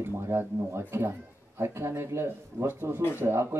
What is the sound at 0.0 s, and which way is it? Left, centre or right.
A man's voice, right.